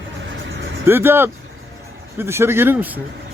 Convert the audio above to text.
Dedem! Bir dışarı gelir misin?